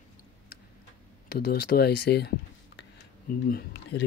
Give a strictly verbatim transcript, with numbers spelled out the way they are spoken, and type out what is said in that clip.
तो दोस्तों ऐसे।